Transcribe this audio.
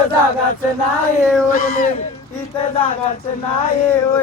जागाच नाही उरली, इथं जागाच नाही.